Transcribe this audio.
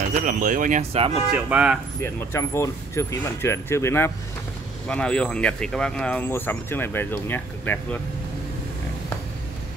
Rất là mới các bác nhé, giá 1,3 triệu, điện 100V, chưa phí vận chuyển, chưa biến áp. Bác nào yêu hàng Nhật thì các bác mua sắm chiếc này về dùng nhé, cực đẹp luôn.